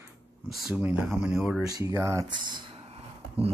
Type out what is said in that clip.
I'm assuming how many orders he got. Who